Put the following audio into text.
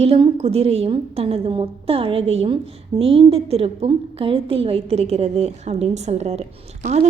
மயிலும் குதிரையும் தனது மொத்த அழகையும் நீண்டு திருப்பும் கழுத்தில் வைத்திருக்கிறது அப்படின்னு சொல்கிறாரு.